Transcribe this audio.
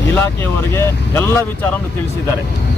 ಇಲಾಖೆಯವರಿಗೆ ಎಲ್ಲ ವಿಚಾರವನ್ನು ತಿಳಿಸಿದ್ದಾರೆ.